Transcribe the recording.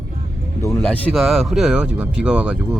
근데 오늘 날씨가 흐려요. 지금 비가 와가지고.